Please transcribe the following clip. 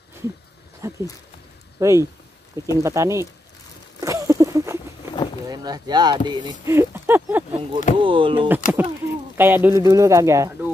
Woi, kucing petani. Kirain udah jadi ini. Nunggu dulu. Kayak dulu-dulu Kang ya. Aduh.